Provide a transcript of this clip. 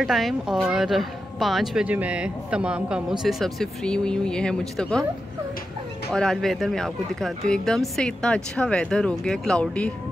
Time और 5 बजे मैं तमाम कामों से सबसे फ्री हुई हूँ। ये है मुज्तबा और आज वेदर मैं आपको दिखाती हूँ। एकदम से इतना अच्छा वेदर हो गया, क्लाउडी।